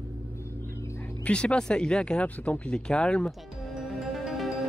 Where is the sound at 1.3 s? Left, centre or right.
Centre.